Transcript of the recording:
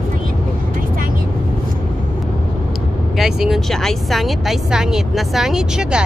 I sang it. Guys, ingon siya, ay sangit, ay sangit. Nasangit siya, guys.